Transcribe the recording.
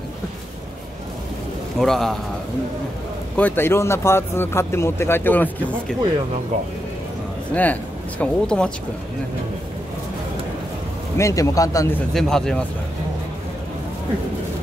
ほら、こういったいろんなパーツ買って持って帰っております。傷つけて。かっこええやん、なんか。ですね。しかもオートマチックなんですね。メンテも簡単ですよ。全部外れますから。